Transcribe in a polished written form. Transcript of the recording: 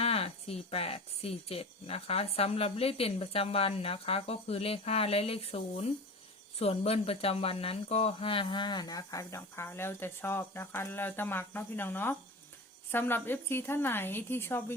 5 4 8 4 7 นะคะสำหรับเลขเด่นประจำวันนะคะ ก็คือเลข 5 และเลข 0 ส่วนเบิ้ลประจำวันนั้นก็ 55 นะคะพี่น้องคะแล้วแต่ชอบนะคะแล้วแต่มักเนาะพี่น้องเนาะ สำหรับ FC ท่านไหนที่ชอบวิ่ง